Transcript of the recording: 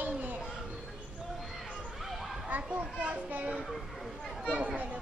いね。あ、登校してる。